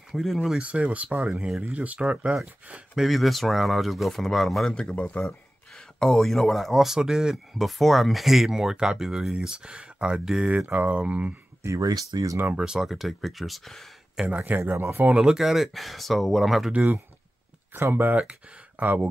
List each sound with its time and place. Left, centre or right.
0.1 s speech: centre
0.6 s speech: right
3.0 s speech: centre
4.7 s speech: centre
10.7 s speech: right
11.6 s speech: right
12.5 s speech: centre
14.2 s speech: right
14.6 s speech: right
15.1 s speech: centre
16.7 s speech: right
17.7 s speech: right